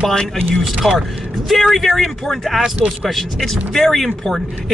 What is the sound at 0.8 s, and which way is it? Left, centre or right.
Speech, centre.